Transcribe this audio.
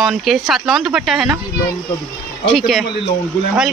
Lawn के साथ lawn दुपट्टा है ना? ठीक है।